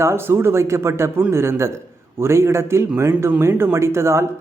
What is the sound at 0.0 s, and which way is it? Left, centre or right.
Speech, right.